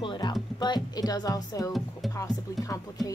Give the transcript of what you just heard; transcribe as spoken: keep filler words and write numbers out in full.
Pull it out. But it does also possibly complicate.